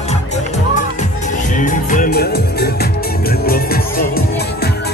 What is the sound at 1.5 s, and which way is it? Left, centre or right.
Music, left.